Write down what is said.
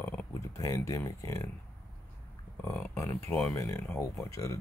With the pandemic and unemployment and a whole bunch of other